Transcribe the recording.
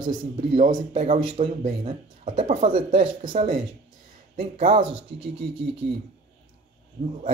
assim, brilhosa e pegar o estanho bem, né? Até para fazer teste fica excelente. Tem casos que